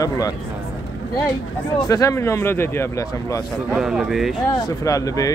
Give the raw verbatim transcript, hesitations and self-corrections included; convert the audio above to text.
Bunlar. İstəsən bir nömrə də deyə bilərsən bunları satmaq. sıfır əlli beş sıfır əlli beş.